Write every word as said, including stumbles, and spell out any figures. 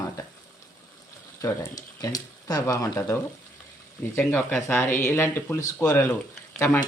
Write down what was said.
చూడండి ఎంత బాగుంటుందో నిజంగా. ఒకసారి ఇలాంటి పులుసు కూరలు టమాటా.